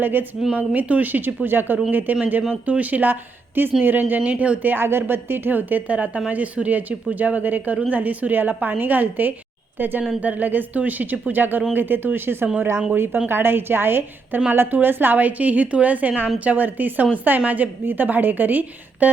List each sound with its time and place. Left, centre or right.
0.0 s a woman's voice: right